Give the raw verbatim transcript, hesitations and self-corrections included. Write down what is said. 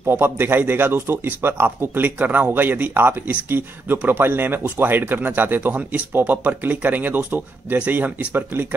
Popup दिखाई देगा दोस्तों, इस पर आपको क्लिक करना होगा यदि आप इसकी जो प्रोफाइल नेम है उसको हाइड करना चाहते हैं। तो हम इस पॉपअप पर क्लिक करेंगे दोस्तों। जैसे ही हम इस पर क्लिक